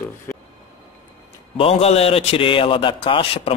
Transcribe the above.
Bom, galera, tirei ela da caixa para